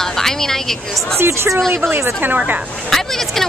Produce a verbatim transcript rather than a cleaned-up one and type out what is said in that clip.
I mean, I get goosebumps. So you truly It's really, believe it's going to work out? I believe it's going to